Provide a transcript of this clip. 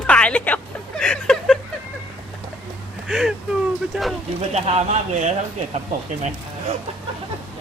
หายแล้ว โอ้พระเจ้า จริงมันจะฮามากเลยนะถ้ามันเกิดทำตกใช่ไหม